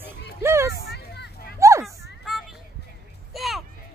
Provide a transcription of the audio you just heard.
Lewis! Lewis! Mommy. Yeah.